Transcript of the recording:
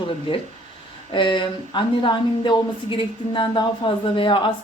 Olabilir. Anne rahminde olması gerektiğinden daha fazla veya az.